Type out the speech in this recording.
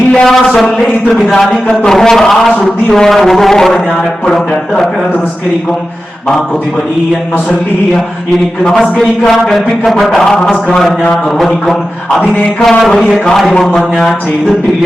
ഇല്ലാ സ്വല്ലൈതു ബിദാലിക തുഹൂർ, ആ ശുദ്ധിയോടെ വുളൂഓടെ ഞാൻ എപ്പോഴും 2 റക്അത്ത് നിസ്കരിക്കും. മാ കുതിബ ലീ അൻ ഉസല്ലിയ, എനിക്ക് നമസ്കരിക്കാൻ കൽപ്പിക്കപ്പെട്ട ആ നമസ്കാരം ഞാൻ നിർവഹിക്കും. അതിനേക്കാൾ വലിയ കാര്യമൊന്നും ഞാൻ ചെയ്തിട്ടില്ല.